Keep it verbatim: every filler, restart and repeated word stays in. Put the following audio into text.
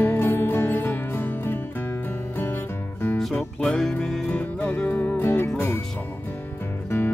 So play me another old road song.